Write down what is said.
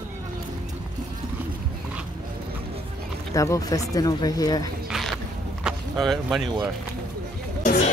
Double fisting over here. I got money worth.